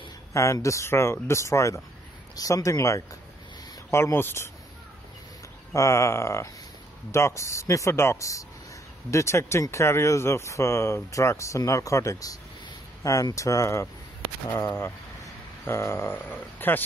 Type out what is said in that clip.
and destroy them. Something like almost dogs, sniffer dogs, detecting carriers of drugs and narcotics and catching.